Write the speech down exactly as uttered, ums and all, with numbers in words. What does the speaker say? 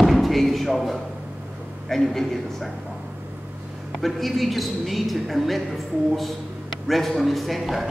And tear your shoulder, and you'll get hit at the same time. But if you just meet it and let the force rest on your center,